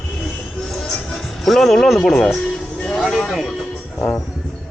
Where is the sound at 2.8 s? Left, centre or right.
Centre.